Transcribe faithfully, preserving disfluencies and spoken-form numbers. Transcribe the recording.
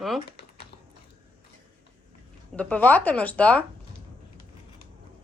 М? Допиватимеш, да?